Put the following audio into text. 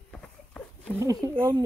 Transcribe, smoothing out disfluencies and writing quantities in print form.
Olmuyor.